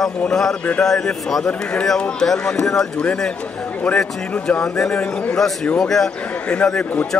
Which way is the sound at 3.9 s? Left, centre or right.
Centre.